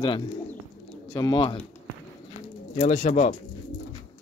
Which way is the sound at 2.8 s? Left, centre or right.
Left.